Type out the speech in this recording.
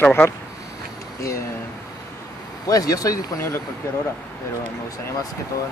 Trabajar? Pues yo estoy disponible a cualquier hora, pero me gustaría más que todo.